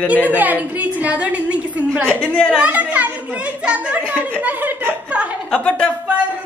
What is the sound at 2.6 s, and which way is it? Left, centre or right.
A woman's voice, right.